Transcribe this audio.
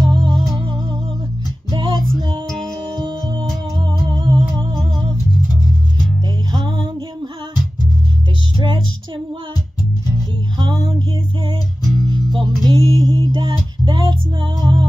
That's love. They hung him high, they stretched him wide. He hung his head, for me he died. That's love.